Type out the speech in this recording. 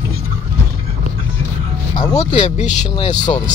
А вот и обещанное солнце.